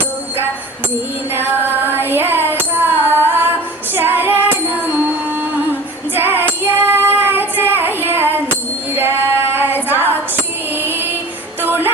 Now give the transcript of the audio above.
വിനായക ശരണം. ജയ ജയ നീരജാക്ഷി. തുണ.